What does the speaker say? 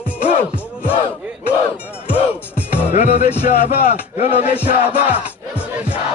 Eu não deixava, eu não deixava.